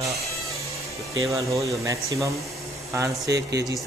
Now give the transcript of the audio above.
यो table हो, यो maximum 500 KG.